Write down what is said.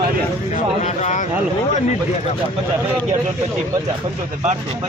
હાલો, 50, 50, 1125, 50, 75, 1200.